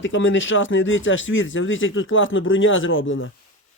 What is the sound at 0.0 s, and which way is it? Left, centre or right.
Speech, left.